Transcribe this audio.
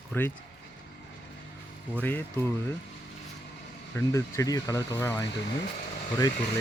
ஒரே தூர் ரெண்டு செடியை கலர் கலராக வாங்கிட்டு வந்து ஒரே தூரில்.